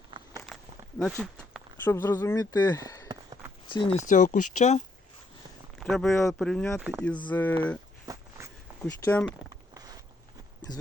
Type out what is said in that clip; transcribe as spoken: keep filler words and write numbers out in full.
Значить, щоб зрозуміти цінність цього куща, треба його порівняти із кущем.